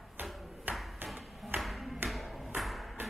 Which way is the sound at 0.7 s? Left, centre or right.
Right.